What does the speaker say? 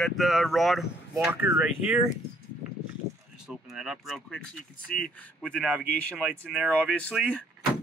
Got the rod locker right here. I'll just open that up real quick so you can see with the navigation lights in there, obviously.